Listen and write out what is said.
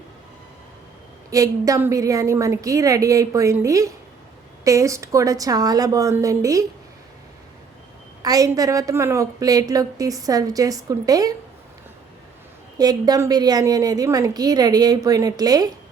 Egg dum biryani మనకి ready అయిపోయింది. Taste కూడా చాలా బాగుందండి. అయిన తర్వాత మనం ఒక ప్లేట్లోకి తీసి సర్వ్ చేసుకుంటే ఎగ్ దమ్ బిర్యానీ అనేది మనకి రెడీ అయిపోయినట్లే.